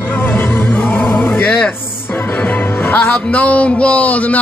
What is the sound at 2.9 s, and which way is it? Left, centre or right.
A man's voice, left.